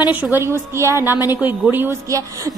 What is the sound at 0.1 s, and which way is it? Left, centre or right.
Speech, right.